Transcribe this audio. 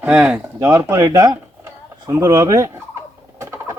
হ্যাঁ। যাওয়ার পর এটা সুন্দরভাবে।